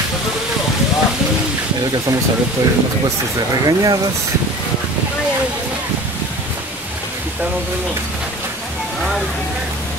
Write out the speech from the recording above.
Ahí alcanzamos a ver todavía más puestos de regañadas.